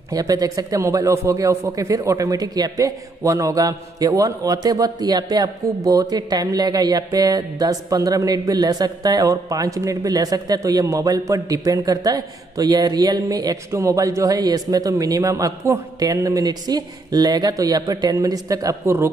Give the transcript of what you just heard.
यहाँ पे देख सकते हैं मोबाइल ऑफ हो गया, ऑफ होके फिर ऑटोमेटिक यहाँ पे ऑन होगा। ये ऑन होते वक्त यहाँ पे आपको बहुत ही टाइम लगेगा, यहाँ पे 10-15 मिनट भी ले सकता है और 5 मिनट भी ले सकता है। तो ये मोबाइल पर डिपेंड करता है। तो ये Realme X2 mobile जो है ये इसमें तो मिनिमम आपको 10 मिनट्स ही लगेगा। तो यहाँ पे 10 मिनट्स तक आपको रुक।